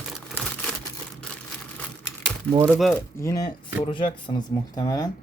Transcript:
Bu arada yine soracaksınız muhtemelen.